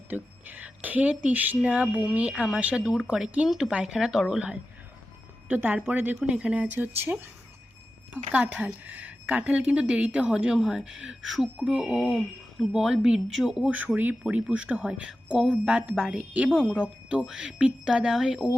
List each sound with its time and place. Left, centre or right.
0.1 s a woman's voice: right; by 4.4 s centre
5.5 s a woman's voice: right; by 13.7 s centre
13.7 s a woman's voice: right
16.5 s speech: centre
16.7 s a woman's voice: centre